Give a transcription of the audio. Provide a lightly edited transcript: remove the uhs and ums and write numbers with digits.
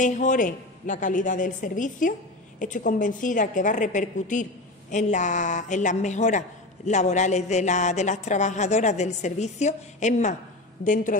Mejore la calidad del servicio. Estoy convencida que va a repercutir en las mejoras laborales de las trabajadoras del servicio. Es más, dentro